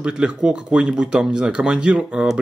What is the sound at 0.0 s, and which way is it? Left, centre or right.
Speech, centre.